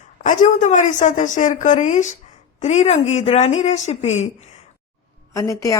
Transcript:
આજે હું તમારી સાથે શેર કરીશ ત્રિરંગી ઈદડાની રેસીપી અને તે.